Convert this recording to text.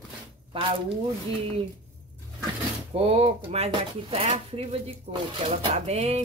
Paú de coco, mas aqui tá a friva de coco. Ela tá bem